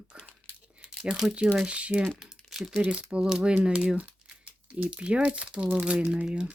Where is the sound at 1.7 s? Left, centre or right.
Right.